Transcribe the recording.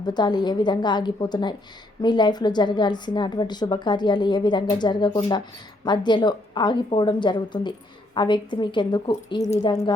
అద్భుతాలు ఏ విధంగా ఆగిపోతున్నాయి, మీ లైఫ్లో జరగాల్సినటువంటి శుభకార్యాలు ఏ విధంగా జరగకుండా మధ్యలో ఆగిపోవడం జరుగుతుంది, ఆ వ్యక్తి మీకు ఎందుకు ఈ విధంగా.